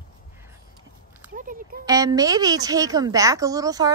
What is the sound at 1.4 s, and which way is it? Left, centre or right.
Speech, right.